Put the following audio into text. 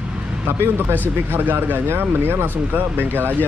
Tapi untuk spesifik harga-harganya mendingan langsung ke bengkel aja.